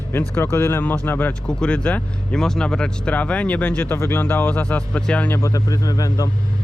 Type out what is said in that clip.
Więc krokodylem można brać kukurydzę i można brać trawę. Nie będzie to wyglądało za specjalnie, bo te pryzmy będą